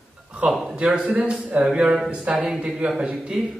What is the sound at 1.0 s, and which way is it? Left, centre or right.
A man's voice, right.